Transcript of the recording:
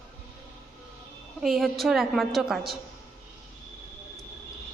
এই হচ্ছে ওর একমাত্র কাজ।